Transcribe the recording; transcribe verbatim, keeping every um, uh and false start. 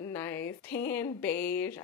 nice tan beige.